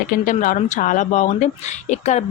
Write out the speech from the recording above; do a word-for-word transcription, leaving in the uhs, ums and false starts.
Second time రావడం చాలా బాగుంది ఇక్కడ.